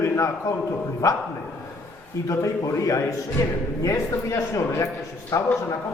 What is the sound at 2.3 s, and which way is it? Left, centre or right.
A man's voice, left.